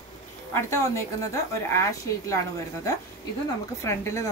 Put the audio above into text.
അടുത്ത വന്നേക്കുന്നത് ഒരു ആഷ് ഷെയ്ഡിലാണ് വരുന്നത്. ഇത് നമുക്ക് ഫ്രണ്ടിൽ.